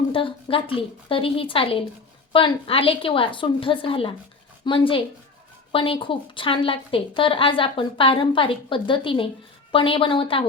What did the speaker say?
सुंठ घातली तरीही चालेल, पण आले किंवा सुंठच घाला, म्हणजे पणे खूप छान लागते. तर आज आपण पारंपरिक पद्धतीने पणे बनवत आहोत.